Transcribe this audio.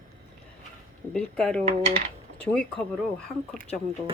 밀가루 종이컵으로 한 컵 정도.